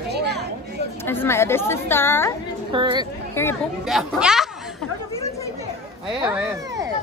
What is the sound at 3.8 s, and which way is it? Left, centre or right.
Speech, centre.